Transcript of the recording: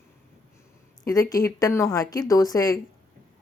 ಇದಕ್ಕೆ ಹಿಟ್ಟನ್ನು ಹಾಕಿ ದೋಸೆ.